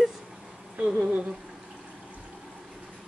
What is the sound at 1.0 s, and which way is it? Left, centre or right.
Humming, right.